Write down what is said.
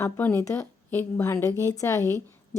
आपण इथं एक भांडं घ्यायचं आहे.